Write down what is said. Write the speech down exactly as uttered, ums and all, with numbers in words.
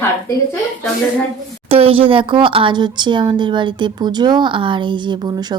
তো এই যে দেখো, আজ হচ্ছে আমাদের বাড়িতে পুজো, আর এই যে বনু।